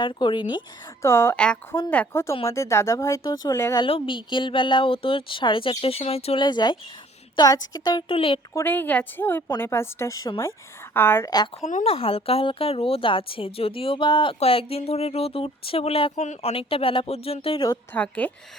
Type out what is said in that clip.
করিনি। তো এখন দেখো তোমাদের দাদাভাই তো চলে গেল বিকেলবেলা, ও তো 4:30টার সময় চলে যায়। তো আজকে তো একটু লেট করেই গেছে, ওই 4:45টার সময়। আর এখনও না হালকা হালকা রোদ আছে, যদিও বা কয়েকদিন ধরে রোদ উঠছে বলে এখন অনেকটা বেলা পর্যন্তই রোদ থাকে।